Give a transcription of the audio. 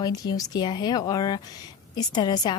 Oil use किया है और इस तरह से।